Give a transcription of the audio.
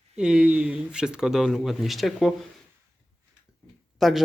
I wszystko ładnie ściekło. Także.